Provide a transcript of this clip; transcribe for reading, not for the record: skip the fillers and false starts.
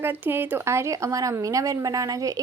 છે. તો આજે અમારા મીનાબેન બનાવવાના છે.